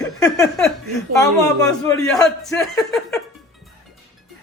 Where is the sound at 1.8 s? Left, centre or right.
Centre.